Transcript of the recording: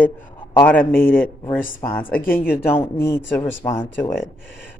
Automated response. Again, you don't need to respond to it.